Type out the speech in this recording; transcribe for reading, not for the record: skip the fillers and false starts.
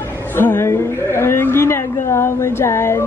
Ay, anong ginagawa mo dyan?